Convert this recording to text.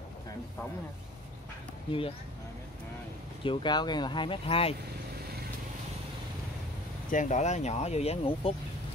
Tổng nha. Nhiêu vậy? Chiều cao cây là 2,2 m. Trang đỏ lá nhỏ vô dáng ngũ phúc.